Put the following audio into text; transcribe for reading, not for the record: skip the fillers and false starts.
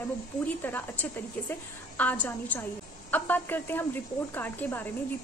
वो पूरी तरह अच्छे तरीके से आ जानी चाहिए। अब बात करते हैं हम रिपोर्ट कार्ड के बारे में।